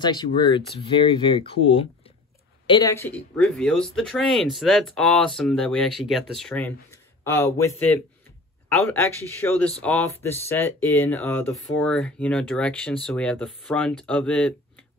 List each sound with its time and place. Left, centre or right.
0.0 s speech: centre